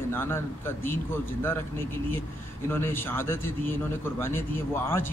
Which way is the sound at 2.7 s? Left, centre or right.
Centre.